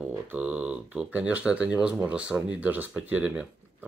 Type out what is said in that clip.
Вот, то, конечно, это невозможно сравнить даже с потерями.